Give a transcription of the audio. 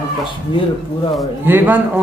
कश्मीर पूरा। Heaven.